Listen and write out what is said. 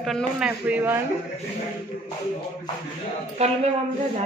Afternoon everyone. कल मैं।